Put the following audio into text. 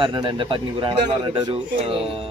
എന്റെ പത്നി പുരാണം എന്ന് പറഞ്ഞിട്ടൊരു.